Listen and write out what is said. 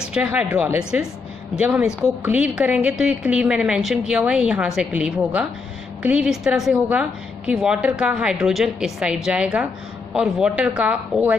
Next है hydrolysis. जब हम इसको क्लीव करेंगे तो ये क्लीव मैंने मेंशन किया हुआ है, यहाँ से क्लीव होगा। क्लीव इस तरह से होगा कि वाटर का हाइड्रोजन इस साइड जाएगा और वाटर का OH